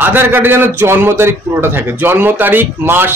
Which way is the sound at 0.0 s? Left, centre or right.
Right.